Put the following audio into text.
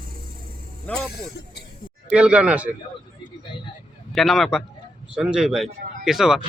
तेलंगाना से। क्या नाम है आपका? संजय भाई। कैसा हुआ?